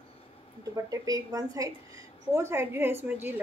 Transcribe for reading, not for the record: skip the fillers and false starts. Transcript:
दुपट्टे पे एक one side, four side जो है इसमें जी।